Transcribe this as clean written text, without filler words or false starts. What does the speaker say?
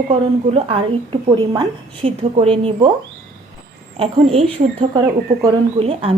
উপকরণগুলো আর একটু পরিমাণ সিদ্ধ করে নিব। এখন এই শুদ্ধ করা উপকরণগুলি আমি